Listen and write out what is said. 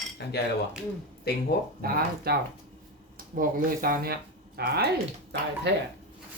ตั้งใจแล้วบ่ อืม เต็งหก ตายเจ้า บอกเลยตาเนี้ยตาย ตายแท้